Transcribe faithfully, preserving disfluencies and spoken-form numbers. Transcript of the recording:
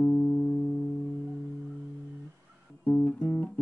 (no speech)